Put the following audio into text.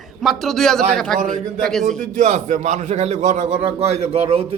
মাত্র 2000 টাকা থাকবে। কিন্তু একটা ঐতিহ্য আছে, মানুষে খালি গড়া গড়া কয় যে গড়।